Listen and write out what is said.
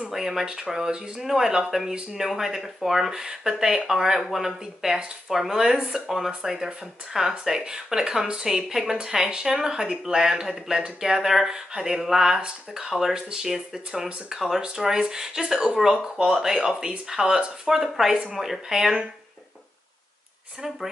In my tutorials, you know I love them, you know how they perform, but they are one of the best formulas. Honestly, they're fantastic when it comes to pigmentation, how they blend together, how they last, the colours, the shades, the tones, the colour stories, just the overall quality of these palettes for the price and what you're paying. It's a